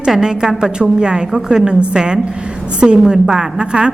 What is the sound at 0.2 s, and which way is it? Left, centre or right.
A woman's voice, centre.